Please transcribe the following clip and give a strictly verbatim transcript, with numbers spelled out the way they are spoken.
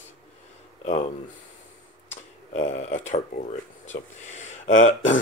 um, uh, a tarp over it. So, uh,